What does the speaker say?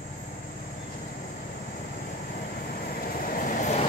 (no speech)